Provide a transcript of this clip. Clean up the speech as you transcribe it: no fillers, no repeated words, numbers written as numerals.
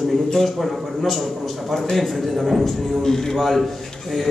Minutos. Bueno, pues no solo por nuestra parte, enfrente también hemos tenido un rival.